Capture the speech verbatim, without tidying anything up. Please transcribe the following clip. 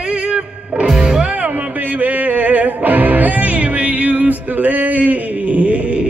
Well, my baby, baby used to lay.